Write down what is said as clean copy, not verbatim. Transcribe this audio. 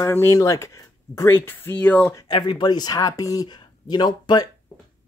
I mean? Like, great feel, everybody's happy, you know, but